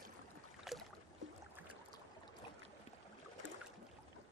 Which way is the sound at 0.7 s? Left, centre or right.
Centre.